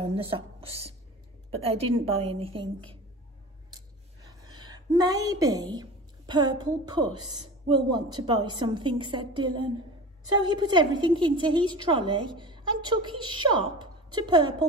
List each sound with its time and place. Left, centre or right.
0.0 s a woman's voice: centre
4.3 s a woman's voice: centre